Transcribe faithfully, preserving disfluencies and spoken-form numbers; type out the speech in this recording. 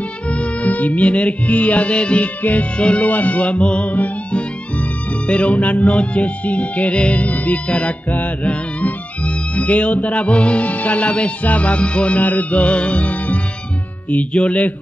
Y mi energía dediqué solo a su amor. Pero una noche sin querer vi cara a cara que otra boca la besaba con ardor. Y yo le